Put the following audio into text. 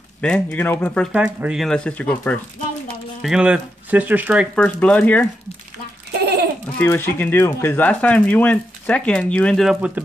Ben, you're going to open the first pack, or are you going to let sister go first? You're going to let sister strike first blood here? Let's see what she can do. Because last time you went second, you ended up with the